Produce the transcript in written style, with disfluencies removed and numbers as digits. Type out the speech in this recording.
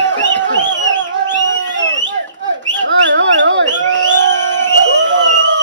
Hoi, hoi, hoi.